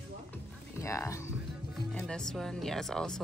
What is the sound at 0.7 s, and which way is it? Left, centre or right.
Speech, centre.